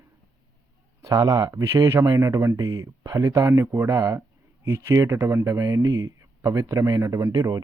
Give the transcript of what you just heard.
చాలా విశేషమైనటువంటి ఫలితాన్ని కూడా ఇచ్చేటటువంటి పవిత్రమైనటువంటి రోజు.